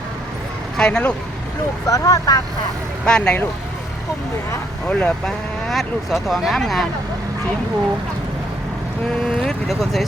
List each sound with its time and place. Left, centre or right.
0.8 s speech: centre
1.9 s speech: left
3.1 s speech: centre
4.9 s speech: centre
5.6 s speech: centre
9.2 s speech: centre